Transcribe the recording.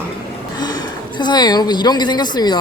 세상에 여러분, 이런 게 생겼습니다.